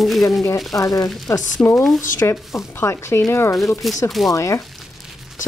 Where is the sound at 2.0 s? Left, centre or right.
Left.